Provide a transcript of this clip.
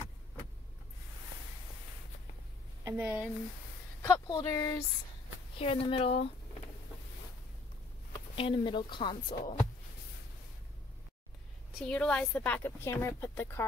And then cup holders here in the middle and a middle console. To utilize the backup camera, put the car